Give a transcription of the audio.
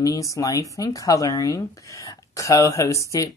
Amy's Life and Coloring, co-hosted